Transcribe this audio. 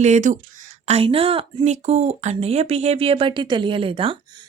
లేదు. అయినా నీకు అన్నయ్య బిహేవియర్ బట్టి తెలియలేదా?